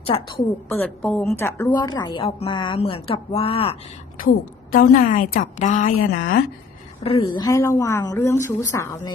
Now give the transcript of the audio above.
จะถูกเปิดโปงจะรั่วไหลออกมาเหมือนกับว่าถูกเจ้านายจับได้อะนะ หรือให้ระวังเรื่องชู้สาวใน